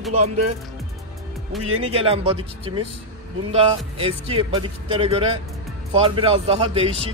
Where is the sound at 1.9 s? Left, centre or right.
Centre.